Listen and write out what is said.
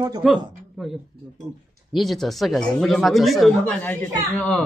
走，你就这四个人，我就买这四个。